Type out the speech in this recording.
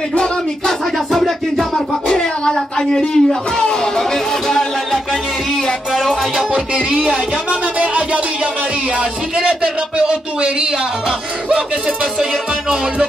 Yo haga mi casa ya sabré a quién llamar pa' que haga la cañería. Pa' que haga la cañería, claro, allá porquería. Llámame allá Villa María. Si quieres te rapeo tubería. Pa' que sepas soy hermano, lo